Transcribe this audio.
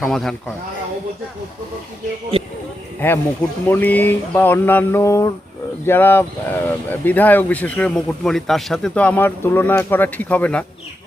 সমাধান করা। হ্যাঁ, মুকুটমণি বা অন্যান্য যারা বিধায়ক, বিশেষ করে মুকুটমণি, তার সাথে তো আমার তুলনা করা ঠিক হবে না।